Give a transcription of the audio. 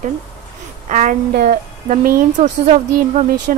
And the main sources of the information.